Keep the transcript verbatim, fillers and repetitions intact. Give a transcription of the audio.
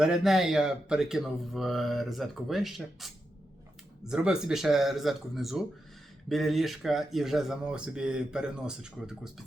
Зарядне я перекинув е, розетку вище. Зробив собі ще розетку внизу біля ліжка і вже замовив собі переносочку таку.